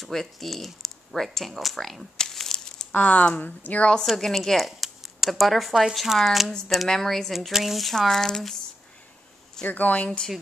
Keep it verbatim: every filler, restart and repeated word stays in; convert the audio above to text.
With the rectangle frame. Um, you're also gonna get the butterfly charms, the memories and dream charms. You're going to